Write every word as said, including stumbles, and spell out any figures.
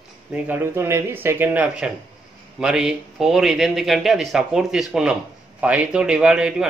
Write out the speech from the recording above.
మీకు అడుగుతున్నది second option. మరి ఫోర్ ఇది ఎందుకంటే అది సపోర్ట్ తీసుకున్నాం, ఫైవ్తో డివైడ్ అయ్యేటివి.